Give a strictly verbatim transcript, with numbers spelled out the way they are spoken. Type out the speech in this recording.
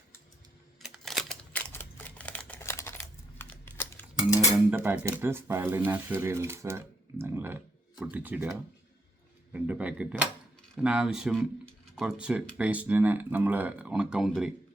ഒന്ന് രണ്ട് packet spirulina cereals നിങ്ങൾ പൊട്ടിച്ചിടുക, രണ്ട് പാക്കറ്റ്. പിന്നെ ആവശ്യം കുറച്ച് ടേസ്റ്റിന് നമ്മൾ ഉണക്കമുന്തിരി.